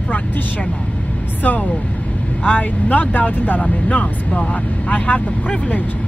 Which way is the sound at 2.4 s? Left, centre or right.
Left.